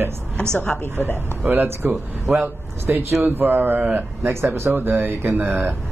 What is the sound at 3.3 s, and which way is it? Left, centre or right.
Speech, right.